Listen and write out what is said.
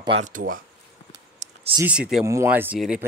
Part toi. Si c'était moi, je répète.